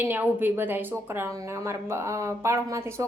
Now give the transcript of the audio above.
ઊભી બધા છોકરાઓને અમારા પાડોશમાંથી.